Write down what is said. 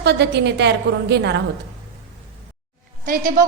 पद्धतीने तयार करून घेणार आहोत. तर इथे बघू.